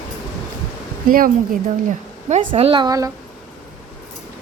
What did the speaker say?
લ્યો, મૂકી દઉં, લ્યો. બસ, હલાવો, હાલો.